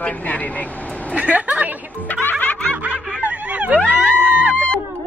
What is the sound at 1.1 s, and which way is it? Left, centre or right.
Speech, right.